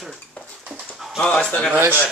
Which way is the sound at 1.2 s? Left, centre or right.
Left.